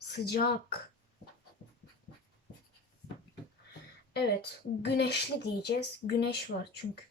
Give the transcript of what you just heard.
Sıcak. Evet, güneşli diyeceğiz. Güneş var çünkü.